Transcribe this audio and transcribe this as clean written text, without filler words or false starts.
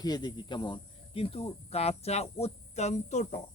খেয়ে দেখি কেমন, কিন্তু কাঁচা অত্যন্ত টক।